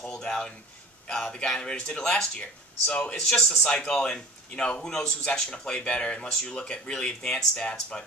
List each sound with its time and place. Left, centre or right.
0.1 s speech: centre